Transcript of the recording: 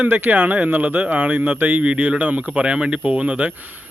എന്തൊക്കെയാണ് എന്നുള്ളത് ആണ് ഇന്നത്തെ ഈ വീഡിയോയിലൂടെ നമുക്ക് പറയാൻ വേണ്ടി പോകുന്നത്.